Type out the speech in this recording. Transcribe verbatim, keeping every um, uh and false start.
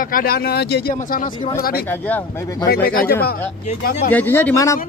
Keadaan J J sama Sanas gimana tadi? Baik aja, baik-baik Baik-baik aja, Pak. J J-nya di mana?